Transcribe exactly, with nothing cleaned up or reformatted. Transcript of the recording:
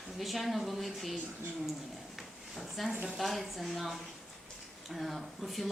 Звичайно, великий м, акцент звертається на е, профілактику.